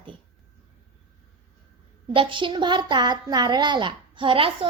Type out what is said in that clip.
दक्षिण भारतात नारळाला हरा.